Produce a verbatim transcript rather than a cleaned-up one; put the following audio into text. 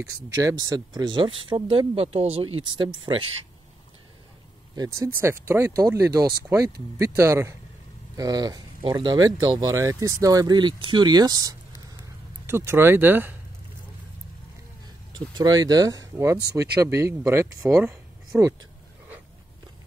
Jams and preserves from them, but also eats them fresh. And since I've tried only those quite bitter uh, ornamental varieties, now I'm really curious to try the to try the ones which are being bred for fruit.